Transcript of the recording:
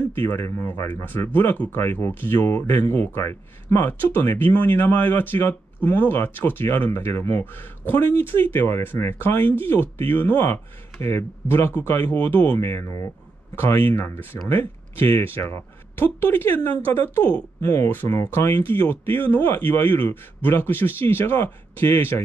って言われるものがあります。部落解放企業連合会。まあ、ちょっとね、微妙に名前が違うものがあちこちあるんだけども、これについてはですね、会員企業っていうのは、部落解放同盟の会員なんですよね、経営者が。鳥取県なんかだと、もうその会員企業っていうのは、いわゆる部落出身者が経営者に